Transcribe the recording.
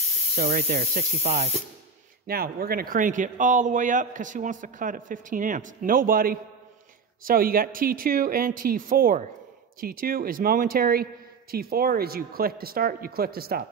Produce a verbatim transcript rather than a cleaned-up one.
So right there, sixty-five. Now we're gonna crank it all the way up because who wants to cut at fifteen amps? Nobody. So you got T two and T four. T two is momentary. T four is you click to start, you click to stop.